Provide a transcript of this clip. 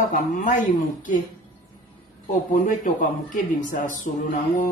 Kaka mai moke po pondu etoka moke, ebimisaka solo nango.